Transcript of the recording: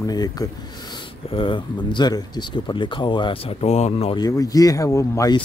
एक मंज़र जिसके ऊपर लिखा हुआ है साटोर्न, और ये है वो माई।